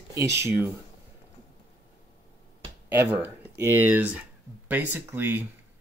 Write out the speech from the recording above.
Issue ever is basically